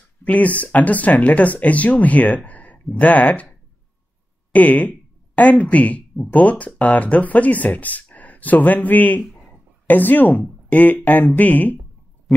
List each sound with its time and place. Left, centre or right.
0.2 s speech: left
9.5 s a sound: left
10.7 s speech: left